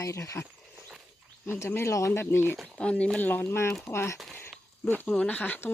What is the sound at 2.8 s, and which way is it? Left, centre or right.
Speech, centre.